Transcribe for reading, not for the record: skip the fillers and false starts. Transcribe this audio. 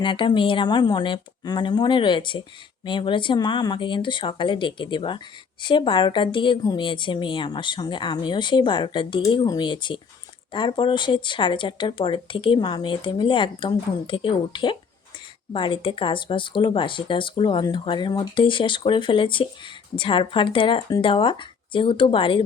বায়নাটা মেয়ের আমার মনে রয়েছে। মেয়ে বলেছে, মা আমাকে কিন্তু সকালে ডেকে দেবা। সে 12টার দিকে ঘুমিয়েছে মেয়ে আমার সঙ্গে, আমিও সেই 12টার দিকেই ঘুমিয়েছি। তারপরও সে 4:30টার পরের থেকেই মা মেয়েতে মিলে একদম ঘুম থেকে উঠে বাড়িতে কাজবাজগুলো, বাসি কাজগুলো অন্ধকারের মধ্যেই শেষ করে ফেলেছি। ঝাড়ফাড় দেওয়া, যেহেতু বাড়ির।